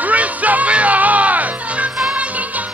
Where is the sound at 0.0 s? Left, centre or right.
Right.